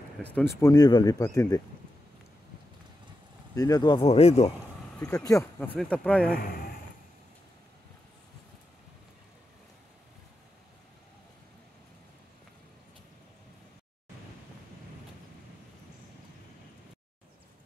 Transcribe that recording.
Eles estão disponíveis ali para atender. Ilha do Arvoredo. Fica aqui, ó, na frente da praia, hein?